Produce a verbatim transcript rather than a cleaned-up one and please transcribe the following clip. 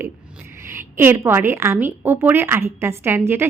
এরপরে আমি ওপরে আরেকটা স্ট্যান্ড যেটা।